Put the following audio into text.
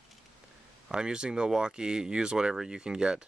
I'm using Milwaukee, use whatever you can get.